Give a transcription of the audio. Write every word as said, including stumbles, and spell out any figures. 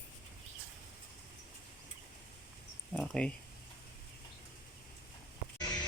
Okay.